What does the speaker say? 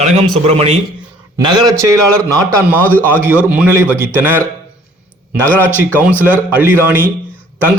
கனகம் சுப்பிரமணி, நகர செயலாளர் நாட்டான் மாது ஆகியோர் முன்னிலை வகித்தனர். நகராட்சி கவுன்சிலர் அல்லிராணி, தங்க.